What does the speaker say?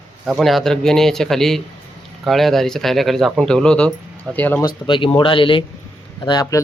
आपण अद्रक बेणे याच्या खाली काळ्या धारीच्या थैल्याखाली झाकून ठेवलं होतं. आता याला मस्तपैकी मोड आलेले. आता आपल्याला.